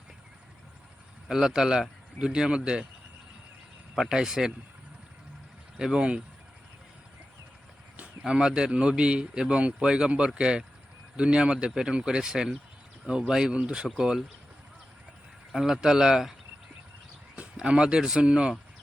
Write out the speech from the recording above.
আল্লাহ তাআলা দুনিয়ার মধ্যে পাঠাইছেন এবং আমাদের নবী এবং পয়গম্বরকে দুনিয়ার মধ্যে প্রেরণ করেছেন। ও ভাই বন্ধু সকল, আল্লাহ তাআলা আমাদের জন্য।